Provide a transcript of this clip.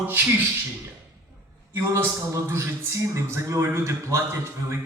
Очищення. І воно стало дуже цінним, за нього люди платять великі.